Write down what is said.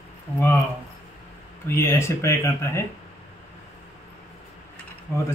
वाह, तो ये ऐसे पैक आता है, बहुत।